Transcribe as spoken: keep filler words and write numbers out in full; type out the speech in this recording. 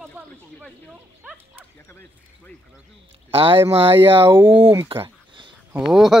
Ай, моя умка. Вот.